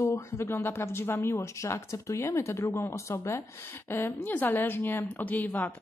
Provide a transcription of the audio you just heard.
Wygląda prawdziwa miłość, że akceptujemy tę drugą osobę niezależnie od jej wad.